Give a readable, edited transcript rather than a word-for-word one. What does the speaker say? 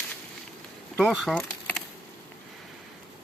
То, що.